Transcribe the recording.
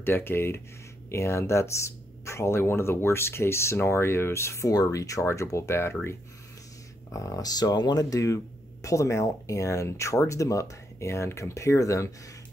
Decade, and that's probably one of the worst case scenarios for a rechargeable battery. So I wanted to pull them out and charge them up and compare them.